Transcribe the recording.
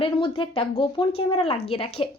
মধ্যে একটা গোপন ক্যামেরা লাগিয়ে রাখে।